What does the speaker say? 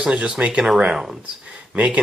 Is just making a round.